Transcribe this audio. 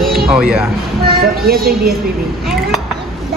Oh yeah. So, yes, baby, yes, baby. I want.